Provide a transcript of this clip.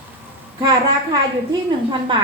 ค่ะราคาอยู่ที่ 1,000 บาท